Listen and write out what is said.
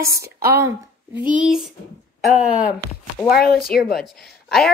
These wireless earbuds. I